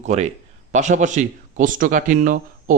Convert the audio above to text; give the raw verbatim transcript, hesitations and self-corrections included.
করে। পাশাপাশি কোষ্ঠকাঠিন্য ও।